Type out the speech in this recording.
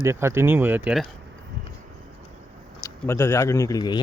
દેખાતી નહીં હોય અત્યારે, બધા જ આગળ નીકળી ગઈ છે.